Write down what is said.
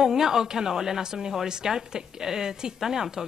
Många av kanalerna som ni har i Skarpnäck tittar ni antagligen.